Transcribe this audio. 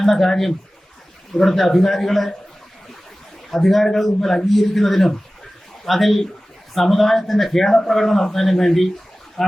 എന്ന കാര്യം ഇവിടുത്തെ അധികാരികളുടെ മുമ്പിൽ അംഗീകരിക്കുന്നതിനും അതിൽ സമുദായത്തിന്റെ ഖേദപ്രകടനം നടത്തുന്നതിനും വേണ്ടി.